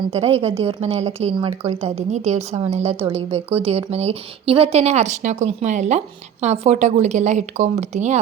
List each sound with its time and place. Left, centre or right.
0.1 s a woman's voice: right